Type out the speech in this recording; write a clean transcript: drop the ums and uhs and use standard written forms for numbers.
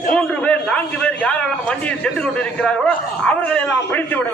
3 பேர் 4 பேர் யாரெல்லாம் வண்டியில் சென்று கொண்டிருக்கிறார்களோ அவர்களை எல்லாம் பிடித்து விட.